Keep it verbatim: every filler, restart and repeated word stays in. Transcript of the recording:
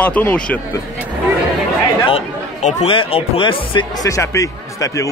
Manteau no shit. On, on pourrait, on pourrait s'é- s'échapper du tapis rouge.